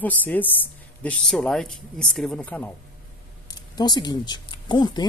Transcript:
Vocês, deixe seu like e inscreva no canal. Então é o seguinte, com o tempo.